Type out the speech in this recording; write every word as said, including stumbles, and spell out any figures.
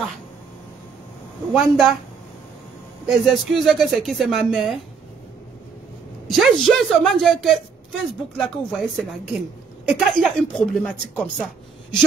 Wanda, les excuses que c'est qui, c'est ma mère. J'ai juste seulement dit que Facebook là que vous voyez, c'est la game. Et quand il y a une problématique comme ça, je